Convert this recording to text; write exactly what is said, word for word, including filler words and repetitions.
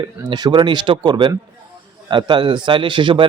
সুপারি নিয়ে স্টক করবেন, তা চাইলে সেসব।